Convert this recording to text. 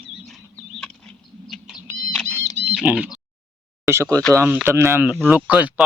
જોઈ શકો છો, આમ તમને આમ લુક જ.